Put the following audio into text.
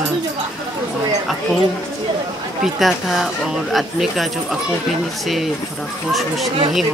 अपुंग पीता था और आदमी का जो अपुंग पीने से थोड़ा होश वोश नहीं।